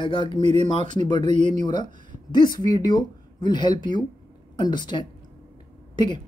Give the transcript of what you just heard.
कि मेरे मार्क्स नहीं बढ़ रहे, ये नहीं हो रहा। This video will help you understand, ठीक है।